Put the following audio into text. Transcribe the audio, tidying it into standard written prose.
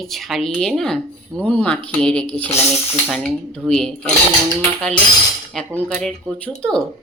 ছাড়িয়ে না নুন মাখিয়ে রেখেছিলাম একটুখানি ধুয়ে, কেন নুন মাখালে এখনকারের কচু তো।